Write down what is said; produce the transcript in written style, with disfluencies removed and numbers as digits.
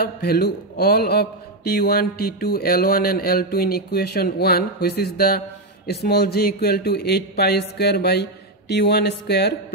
Value all of T1, T2, L1 and L2 in equation 1, which is the small g equal to 8 pi square by T1 square.